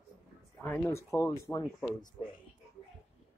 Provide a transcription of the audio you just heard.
Behind those closed, one closed bay.